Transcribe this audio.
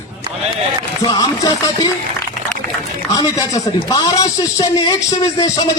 जो आमच्यासाठी, आम्ही त्याच्यासाठी. 12 शिष्यांनी 120 देशामध्ये.